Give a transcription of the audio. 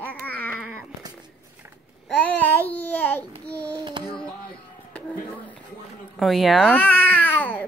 Oh, yeah?